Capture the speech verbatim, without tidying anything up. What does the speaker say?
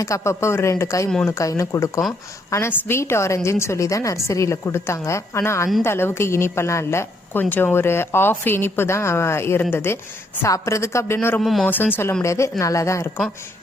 எனக்கு அப்பப்போ ஒரு ரெண்டு காய் மூணு காய்னு கொடுக்கும். ஆனால் ஸ்வீட் ஆரஞ்சுன்னு சொல்லி தான் நர்சரியில் கொடுத்தாங்க. ஆனால் அந்த அளவுக்கு இனிப்பெல்லாம் இல்லை, கொஞ்சம் ஒரு ஆஃப் இனிப்பு தான் இருந்தது. சாப்பிட்றதுக்கு அப்படின்னு ரொம்ப மோசம்னு சொல்ல முடியாது, நல்லா தான் இருக்கும்.